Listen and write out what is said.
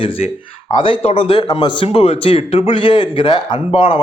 அதை தொடர்ந்து நம்ம சிம்பு வச்சு ட்ரிபிள் ஏ என்கிற அன்பானவன்.